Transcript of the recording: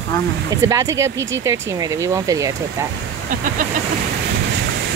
It's about to go PG-13 rated. We won't videotape that.